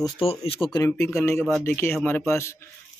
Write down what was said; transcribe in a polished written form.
दोस्तों इसको क्रिम्पिंग करने के बाद देखिए हमारे पास।